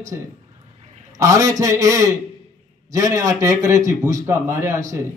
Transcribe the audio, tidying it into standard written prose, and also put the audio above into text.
છે. આવે છે એ જેણે આ ટેકરેથી ભૂસકા માર્યા હશે.